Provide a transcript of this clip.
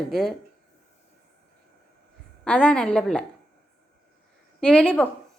இருக்கு. அதான் நல்ல பிள்ளை. நீ வெளியே போ.